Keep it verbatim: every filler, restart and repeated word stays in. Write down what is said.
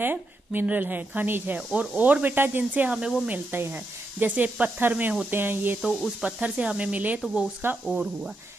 है, मिनरल है, खनिज है। और और बेटा जिनसे हमें वो मिलते हैं, जैसे पत्थर में होते हैं ये, तो उस पत्थर से हमें मिले तो वो उसका और हुआ।